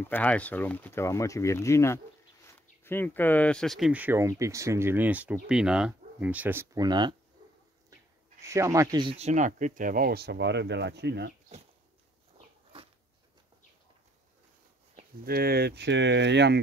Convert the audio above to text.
Pe hai să luăm câteva măci virgină, fiindcă să schimb și eu un pic sângele în stupină, cum se spune. Și am achiziționat câteva, o să vă arăt de la cine. Deci i-am